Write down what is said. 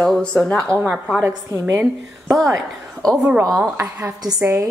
So not all my products came in, but overall, I have to say